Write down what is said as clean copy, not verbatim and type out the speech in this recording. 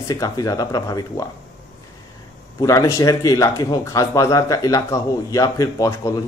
इससे काफ़ी ज़्यादा प्रभावित हुआ। पुराने शहर के इलाके हों, घास बाजार का इलाका हो या फिर पॉश कॉलोनी।